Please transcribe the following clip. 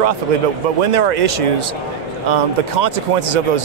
But when there are issues, the consequences of those